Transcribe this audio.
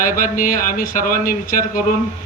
साहेबांनी आम्ही सर्वांनी विचार करून.